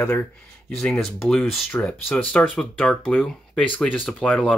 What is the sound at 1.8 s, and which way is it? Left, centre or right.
Speech, centre.